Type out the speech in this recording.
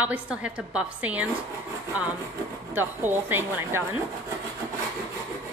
Probably still have to buff sand the whole thing when I'm done.